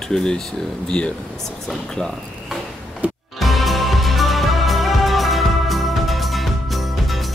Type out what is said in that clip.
Natürlich wir, ist doch sonnenklar.